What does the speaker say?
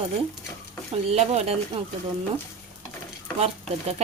അത് നല്ലപോലെ നമുക്കിതൊന്ന് വറുത്തെടുക്കാം.